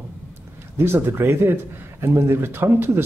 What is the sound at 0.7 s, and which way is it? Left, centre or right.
Speech, right.